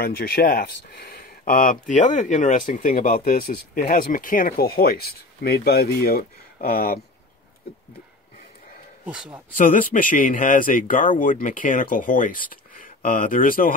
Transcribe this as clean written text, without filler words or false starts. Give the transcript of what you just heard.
On your shafts. The other interesting thing about this is it has a mechanical hoist made by the... So this machine has a Garwood mechanical hoist. There is no